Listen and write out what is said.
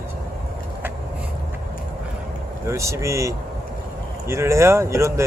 열심히 일을 해야 이런 데.